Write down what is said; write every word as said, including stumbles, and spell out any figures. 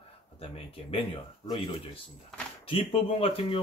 그 다음에 이렇게 매뉴얼로 이루어져 있습니다. 뒷부분 같은 경우.